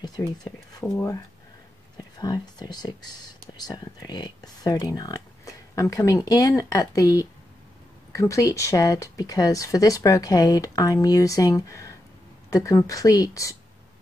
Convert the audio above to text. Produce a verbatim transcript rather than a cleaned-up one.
thirty-three, thirty-four, thirty-five, thirty-six, thirty-seven, thirty-eight, thirty-nine. I'm coming in at the complete shed because for this brocade I'm using the complete